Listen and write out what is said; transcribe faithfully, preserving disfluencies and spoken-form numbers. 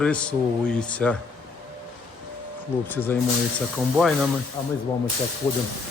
Вирисовується. Хлопці займаються комбайнами, а ми з вами зараз ходимо.